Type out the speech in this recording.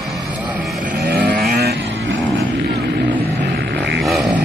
(no speech)